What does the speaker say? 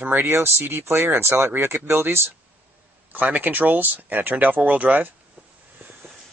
Radio, CD player, and satellite radio capabilities, climate controls, and a turndown four-wheel drive.